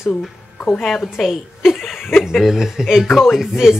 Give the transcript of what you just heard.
To cohabitate Really? and coexist.